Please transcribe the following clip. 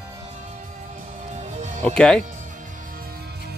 Okay.